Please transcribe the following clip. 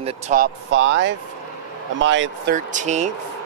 In the top 5? Am I 13th?